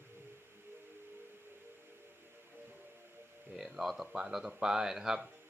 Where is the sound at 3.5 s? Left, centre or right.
Centre.